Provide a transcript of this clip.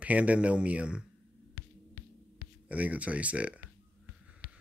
Pandemonium. I think that's how you say it.